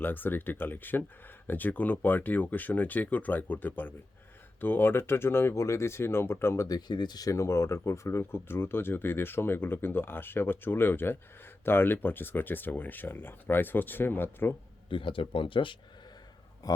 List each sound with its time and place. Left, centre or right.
0.0 s speech: left
6.7 s speech: left
14.8 s speech: left
16.6 s speech: left